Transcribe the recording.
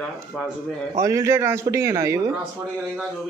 बाजू में है। All India transporting है ना ये वो? ट्रांसपोर्टिंग रहेगा जो भी।